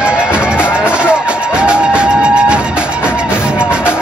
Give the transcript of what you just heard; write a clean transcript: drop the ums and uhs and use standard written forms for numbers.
Хорошо.